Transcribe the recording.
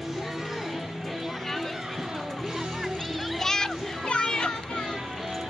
Yeah.